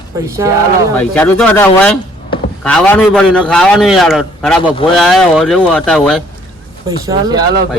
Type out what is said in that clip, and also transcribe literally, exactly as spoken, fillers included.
પૈસા. પૈસા તો હતા હોય, ખાવાનું પડ્યું ને ખાવાનું હાલો. ખરા બપોરે આવ્યા હોય એટલે એવું હતા હોય. પૈસા આલો.